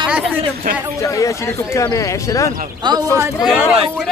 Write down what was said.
تحياتي لكم كاملين عشران.